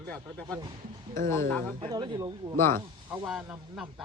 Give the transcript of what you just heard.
แล้วตั้งแต่พัน เออ เขาจะเลยสิหลงกู บ่ เขาว่าน้ำ